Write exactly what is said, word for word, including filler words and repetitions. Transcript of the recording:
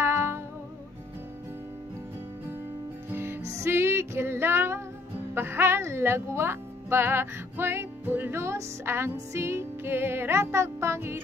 Sige lang, bahalag wa pa, way pulos ang sige ratag pangitaw.